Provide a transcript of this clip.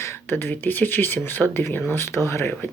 то 2790 гривень.